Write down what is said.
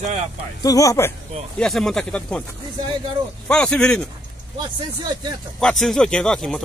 É, rapaz. Tudo bom, rapaz? Bom. E essa manta aqui tá de quanto? Diz aí, garoto. Fala, Severino. 480. 480, olha aqui, manta.